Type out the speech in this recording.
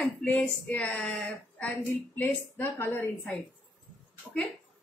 And we'll place the color inside. Okay.